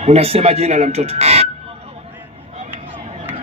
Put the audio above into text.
Unasema jina la mtoto.